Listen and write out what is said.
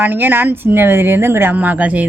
நான் சின்ன வயதிலேருந்து எங்களுடைய அம்மாக்கள் செய்து.